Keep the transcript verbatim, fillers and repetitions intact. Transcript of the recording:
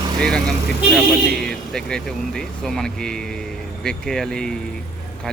శ్రీరంగం తిరుచిరాపల్లి దగ్గర అయితే ఉంది. సో మనకి వెక్కేయాలి.